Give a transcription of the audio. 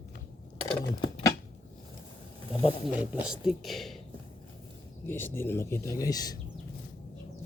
Dapat may plastic. Guys, di na makita, guys.